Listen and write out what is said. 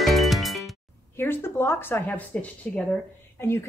Here's the blocks I have stitched together, and you can